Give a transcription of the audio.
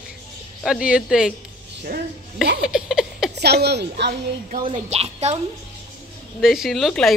What do you think? Sure. Yeah. So, Mommy, are you gonna get them? Does she look like